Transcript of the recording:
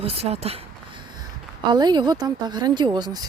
Свята. Але його там так грандіозно.